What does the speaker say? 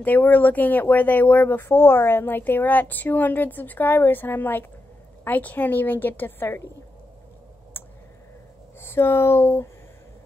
They were looking at where they were before, and like they were at 200 subscribers, and I'm like, I can't even get to 30. So,